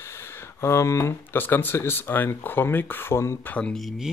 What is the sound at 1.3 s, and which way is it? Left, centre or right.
Speech, left.